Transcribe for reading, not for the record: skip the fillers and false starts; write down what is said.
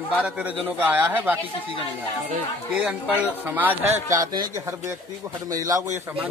12-13 जनों का आया है, बाकी किसी का नहीं आया। ये अनपढ़ समाज है, चाहते हैं कि हर व्यक्ति को, हर महिला को ये सामान।